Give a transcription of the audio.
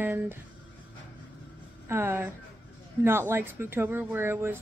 And not like Spooktober where it was